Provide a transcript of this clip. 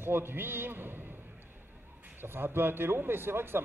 Produit. Ça fait un peu un télo, mais c'est vrai que ça